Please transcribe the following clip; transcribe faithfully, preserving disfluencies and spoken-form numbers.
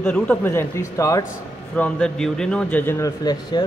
The root of mesentery starts from the duodenojejunal flexure.